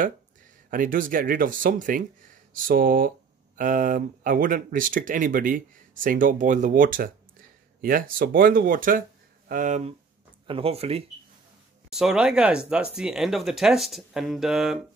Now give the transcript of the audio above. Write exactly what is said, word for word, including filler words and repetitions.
And it does get rid of something. So um, I wouldn't restrict anybody saying don't boil the water. Yeah, so boil the water, um, and hopefully. So right guys, that's the end of the test, and uh,